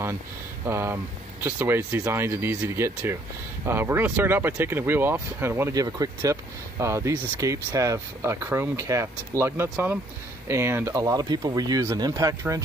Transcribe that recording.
On just the way it's designed and easy to get to. We're going to start out by taking the wheel off, and I want to give a quick tip. These Escapes have chrome capped lug nuts on them, and a lot of people will use an impact wrench.